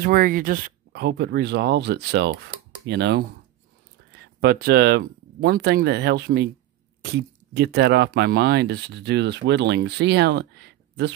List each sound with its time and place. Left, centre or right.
0.0 s speech: right
4.4 s speech: right